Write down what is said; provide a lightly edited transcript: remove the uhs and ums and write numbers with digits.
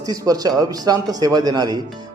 35 वर्ष अविश्रांत सेवा देणारी.